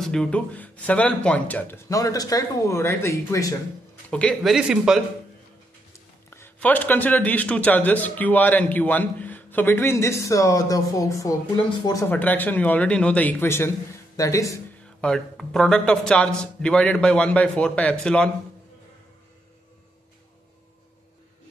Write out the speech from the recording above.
Due to several point charges. Now let us try to write the equation. Okay, very simple. First consider these two charges QR and Q1. So between this, the Coulomb's force of attraction, we already know the equation, that is product of charge divided by 1 by 4 pi epsilon.